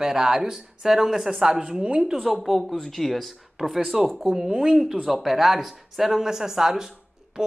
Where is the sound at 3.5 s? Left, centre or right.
Centre.